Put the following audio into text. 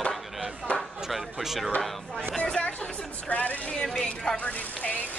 Going to try to push it around. There's actually some strategy in being covered in cake.